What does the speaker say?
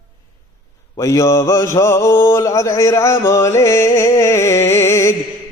ויבוא שאול עד עיר עמלק.